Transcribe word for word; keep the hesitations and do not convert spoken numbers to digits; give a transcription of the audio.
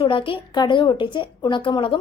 ചൂടാക്കി കടുക് പൊട്ടിച്ച് ഉണക്കമുളകും.